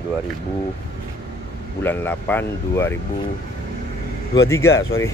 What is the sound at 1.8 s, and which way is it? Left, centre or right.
Speech, centre.